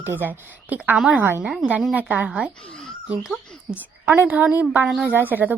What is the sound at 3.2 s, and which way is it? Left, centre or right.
Speech, centre.